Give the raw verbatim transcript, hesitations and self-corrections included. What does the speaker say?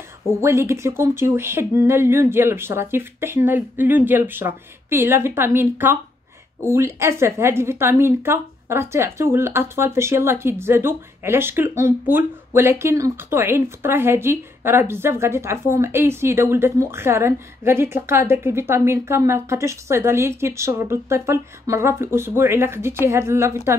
هو اللي قلت لكم تيوحد لنا اللون ديال البشرة، تيفتح لنا اللون ديال البشرة، فيه la vitamine K. وللأسف هاد ال vitamine K راه تيعطيوه للأطفال فاش يلاه تيتزادوا على شكل ampoule، ولكن مقطوعين فترة هادي راه بزاف غادي تعرفوهم. اي سيده ولدت مؤخرا غادي تلقى داك ال vitamine K ما لقاتوش في الصيدلية، تيتشرب للطفل مرة في الأسبوع. الا خديتي هاد la vitamine.